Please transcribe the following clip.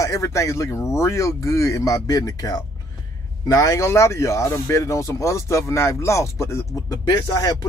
Everything is looking real good in my betting account. Now, I ain't gonna lie to y'all. I done betted on some other stuff and I've lost. But the bets I have put